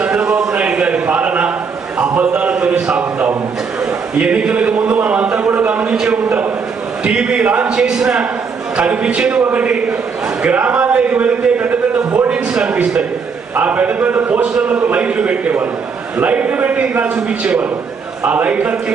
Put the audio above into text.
చంద్రబాబు నాయుడు గారి పాలన అబద్ధాలతోనే సాగుతా ఉంది. ఎన్నికలకు ముందు మనం అంతా కూడా గమనించే ఉంటాం. టీవీ ఆన్ చేసిన కనిపించేది ఒకటి, గ్రామాల్లోకి వెళితే పెద్ద పెద్ద హోర్డింగ్స్ కనిపిస్తాయి. ఆ పెద్ద పెద్ద పోస్టర్లకు లైట్లు పెట్టేవాళ్ళు, లైట్లు పెట్టి ఇలా చూపించేవాళ్ళు. ఆ లైట్ల